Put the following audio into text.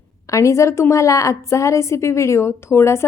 आणि जर तुम्हाला आजचा हा रेसिपी व्हिडिओ थोडासा